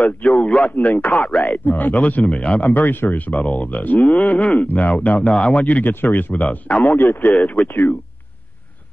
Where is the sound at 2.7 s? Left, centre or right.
Left.